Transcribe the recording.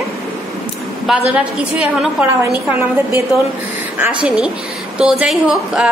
বাজার হাট কিছুই এখনো করা হয়নি, কারণ আমাদের বেতন আসেনি। তো যাই হোক,